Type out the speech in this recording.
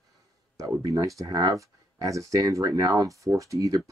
That would be nice to have. As it stands right now, I'm forced to either